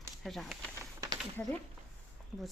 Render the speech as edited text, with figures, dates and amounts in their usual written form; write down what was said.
রাত, এভাবে।